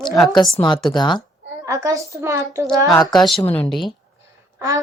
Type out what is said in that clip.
అకస్మాత్తుగా అకస్మాత్తుగా ఆకాశము నుండి.